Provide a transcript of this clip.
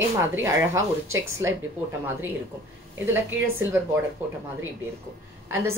மாதிரி அழகாக ஒரு செக்ஸில் இப்படி போட்ட மாதிரி இருக்கும். இதில் கீழே சில்வர் பார்டர் போட்ட மாதிரி இப்படி இருக்கும். And this